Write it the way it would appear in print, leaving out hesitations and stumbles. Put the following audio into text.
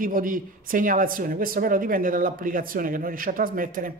Tipo di segnalazione. Questo però dipende dall'applicazione che non riesce a trasmettere.